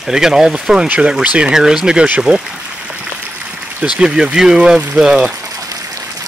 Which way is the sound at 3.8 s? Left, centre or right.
Centre.